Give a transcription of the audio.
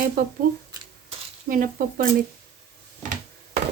పప్పు, మినప్పప్పు అండి.